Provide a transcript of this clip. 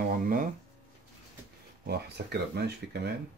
نوعا ما، وراح اسكرها بمنشفة كمان.